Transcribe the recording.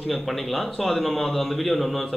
பண்ணிக்கலாம். ஸோ அது நம்ம அந்த வீடியோ நம்ம.